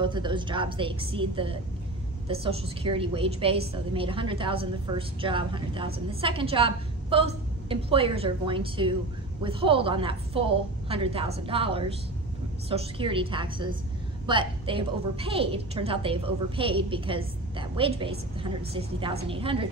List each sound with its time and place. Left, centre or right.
0.0 s a woman's voice: centre